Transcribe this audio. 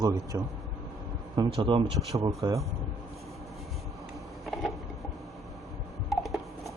거겠죠. 그럼 저도 한번 적셔볼까요?